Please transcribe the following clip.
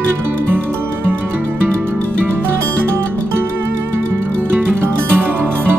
(no speech)